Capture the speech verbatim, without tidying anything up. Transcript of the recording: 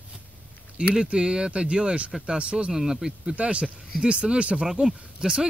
Или ты это делаешь как-то осознанно, пытаешься, и ты становишься врагом для своих.